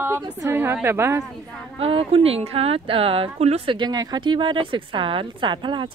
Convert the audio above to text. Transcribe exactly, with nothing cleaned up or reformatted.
ใช่คะแบบว่า เออคุณหญิงคะเอ่อคุณรู้สึกยังไงคะที่ว่าได้ศึกษาศาสตร์พระราชา